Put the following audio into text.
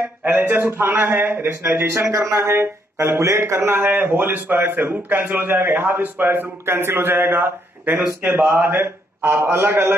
LHS उठाना है, rationalisation करना है, कैलकुलेट करना है, होल स्क्वायर से रूट कैंसिल हो जाएगा, यहां भी स्क्वायर से रूट कैंसिल हो जाएगा। Then उसके बाद आप अलग अलग।